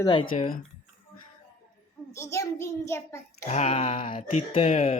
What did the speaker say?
जायचं? हा, तिथं.